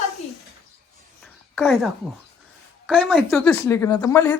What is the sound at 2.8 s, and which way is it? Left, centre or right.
Speech, centre.